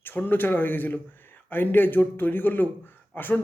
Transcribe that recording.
ছন্নছাড়া হয়ে গেছিলো। আইএনডিআই জোট তৈরি করলেও আসন।